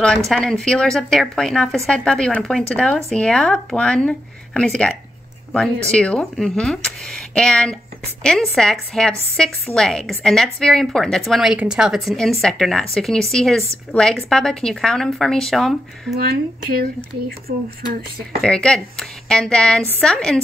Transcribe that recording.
Antenna and feelers up there pointing off his head, Bubba. You want to point to those? Yep. One. How many's he got? One, two. Mm-hmm. And insects have 6 legs, and that's very important. That's one way you can tell if it's an insect or not. So can you see his legs, Bubba? Can you count them for me? Show them. 1, 2, 3, 4, 5, 6. Very good. And then some